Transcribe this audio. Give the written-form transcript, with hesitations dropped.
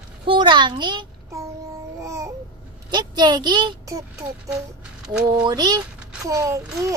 호랑이, 짹짹이, 오리. 돼지.